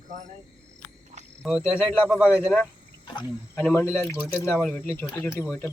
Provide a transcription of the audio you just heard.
हो, त्या साईडला आपण बघायचं ना. आणि मंडळी, आज बोईटच नाही आम्हाला भेटली, छोटी छोटी बोईटं.